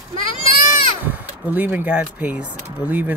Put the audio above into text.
Mama! Believe in God's pace. Believe in